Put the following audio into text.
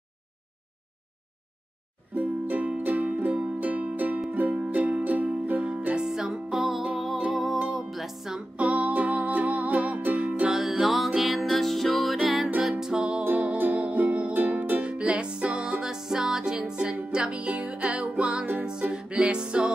Bless 'em all, bless 'em all, the long and the short and the tall. Bless all the sergeants and WO1s, bless all.